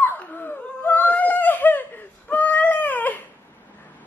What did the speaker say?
പൊളി, പൊളി.